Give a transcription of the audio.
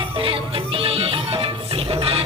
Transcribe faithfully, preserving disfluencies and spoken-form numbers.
Chhatrapati.